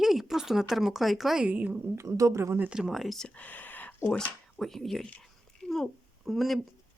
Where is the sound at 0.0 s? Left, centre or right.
Centre.